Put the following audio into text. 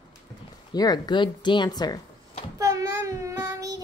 You're a good dancer. But Mommy.